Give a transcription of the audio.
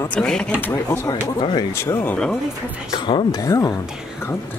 Okay. Right. Oh, sorry. Sorry. Chill, bro. Calm down. Calm down.